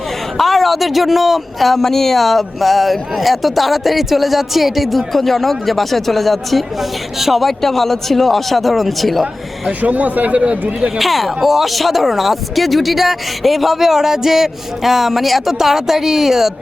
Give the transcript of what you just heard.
আর ওদের জন্য মানে এত তাড়াতাড়ি চলে যাচ্ছি, এটাই দুঃখজনক যে বাসায় চলে যাচ্ছি। সবাইটা ভালো ছিল, অসাধারণ ছিল। হ্যাঁ, ও অসাধারণ। আজকে জুটিটা এভাবে ওরা যে মানে এত তাড়াতাড়ি।